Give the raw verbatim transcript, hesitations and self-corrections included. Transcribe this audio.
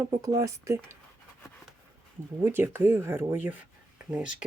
Покласти будь-яких героїв книжки.